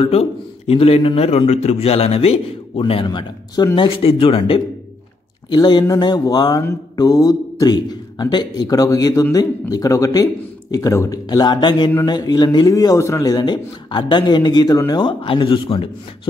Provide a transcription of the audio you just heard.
ఇందులో ఎన్ని ఉన్నాయి? రెండు త్రిభుజాలు అనేవి ఉన్నాయన్నమాట. సో నెక్స్ట్ ఇది చూడండి, ఇలా ఎన్ని ఉన్నాయి? 1 2 3. అంటే ఇక్కడ ఒక గీత ఉంది, ఇక్కడ ఒకటి, ఇక్కడ ఒకటి. ఇలా అడ్డంగా ఎన్ని ఉన్నాయి? ఇలా నిలివి అవసరం లేదండి, అడ్డంగా ఎన్ని గీతలు ఉన్నాయో అన్ని చూసుకోండి. సో